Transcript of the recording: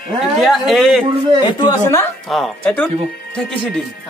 এতিয়া এইটো আছে না, এইটোত থেকেচি দিম।